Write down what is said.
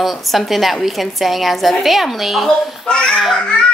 Something that we can sing as a family.